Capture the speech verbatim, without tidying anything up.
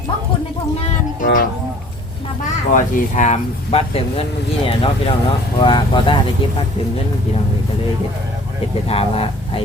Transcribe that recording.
บอกคุณในทงหน้านี่ใกล้ๆมาบ้า ก็ชีถามบัตรเติมเงินเมื่อกี้เนี่ยเนาะพี่น้องเนาะเพราะว่าบอต้าได้เก็บบัตรเติมเงินพี่น้องเลยก็เลยเฮ็ดเฮ็ดไปถามว่าไผ